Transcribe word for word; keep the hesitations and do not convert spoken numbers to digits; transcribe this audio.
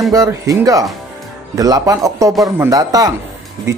Hingga delapan Oktober mendatang. Di